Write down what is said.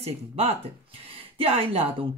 Warte. Die Einladung.